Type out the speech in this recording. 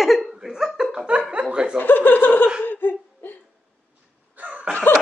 もう一回いくぞ。もう一回いくぞ。